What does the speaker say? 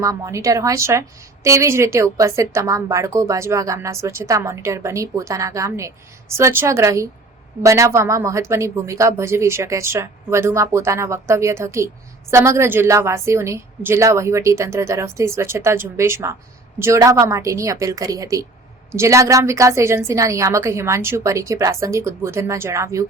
Monitor હોય છે, તેવી જ રીતે ઉપસ્થિત તમામ બાળકો બાજવા ગામના સ્વચ્છતા મોનિટર બની પોતાના ગામને સ્વચ્છાગ્રહી બનાવવામાં મહત્વની ભૂમિકા ભજવી શકે છે. વધુમાં પોતાના વક્તવ્ય થકી સમગ્ર જિલ્લાવાસીઓને જિલ્લા વહીવટીતંત્ર તરફથી સ્વચ્છતા ઝુંબેશમાં જોડાવા માટેની અપીલ કરી હતી. જિલ્લા ગ્રામ વિકાસ એજન્સીના નિયામક હિમાંશુ પરીખે પ્રાસંગિક ઉદ્બોધનમાં જણાવ્યું.